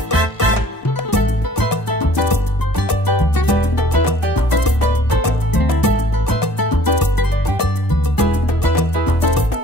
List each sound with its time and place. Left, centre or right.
0.1 s music: left